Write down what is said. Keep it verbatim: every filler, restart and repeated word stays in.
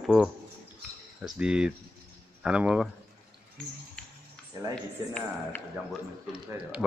Oh, harus di anu apa? Ya lagi kitchen nah, jambut mesum saya.